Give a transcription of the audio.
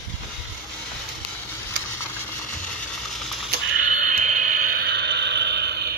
(no speech)